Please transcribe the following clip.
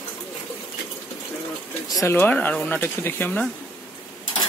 সালোয়ার আর ওড়নাটা একটু দেখি আমরা।